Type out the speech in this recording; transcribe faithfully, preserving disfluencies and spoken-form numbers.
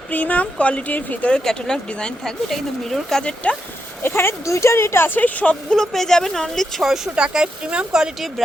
Premium কোয়ালিটির ভিতরে catalogue design থাকবে। এটা কিন্তু মিরর কাজেরটা। এখানে দুইটা রেট আছে, সবগুলো পেয়ে যাবেন অনলি ছয়শো টাকায় প্রিমিয়াম কোয়ালিটির।